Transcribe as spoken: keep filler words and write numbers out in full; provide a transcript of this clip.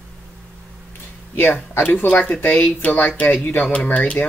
Yeah, I do feel like that they feel like that you don't want to marry them.